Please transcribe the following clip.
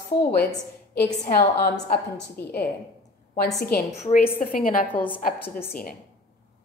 Forwards, exhale, arms up into the air. Once again, press the finger knuckles up to the ceiling.